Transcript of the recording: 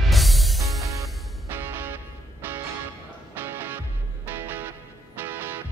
(no speech)